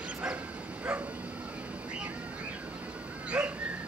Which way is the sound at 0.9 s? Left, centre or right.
Centre.